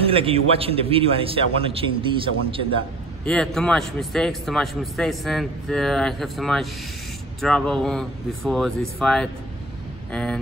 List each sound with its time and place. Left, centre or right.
0.0 s a man's voice: centre
3.3 s a man's voice: centre